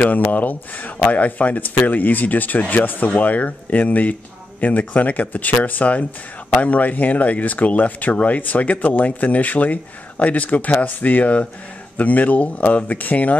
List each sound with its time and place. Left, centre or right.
0.0 s speech: left